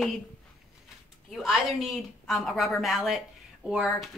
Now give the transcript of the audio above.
You either need a rubber mallet, or if